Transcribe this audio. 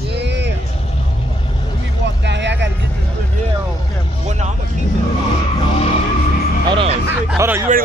Yeah. Let me walk down here. I gotta get this Riviera on camera. Well, no, I'm gonna keep it. Hold on. Hold on. You ready?